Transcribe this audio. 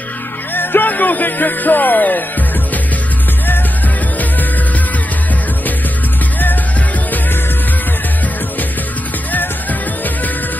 Jungle's in control.